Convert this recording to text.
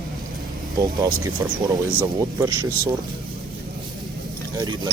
Полтавський фарфоровий завод, перший сорт. Рідна.